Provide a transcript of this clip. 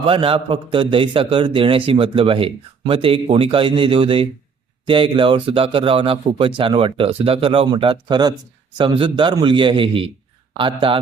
बाबांना फक्त दहीसाखर देण्याशी मतलब आहे, मग ते कोणी काही नाही देऊ दे. ते ऐकल्यावर सुधाकररावांना खूपच छान वाटतं. सुधाकरराव म्हणतात, खरंच समजूतदार मुलगी आहे ही. आता.